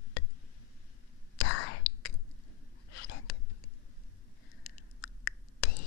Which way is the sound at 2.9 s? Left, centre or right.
Left.